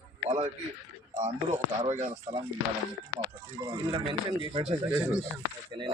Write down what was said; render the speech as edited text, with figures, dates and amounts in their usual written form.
వాళ్ళకి అందులో ఒక 60 గజాల స్థలం ఇవ్వాలని చెప్పి మా ప్రత్యేకమైన మెన్షన్ చేశారు.